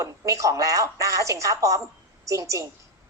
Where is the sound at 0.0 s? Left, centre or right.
Right.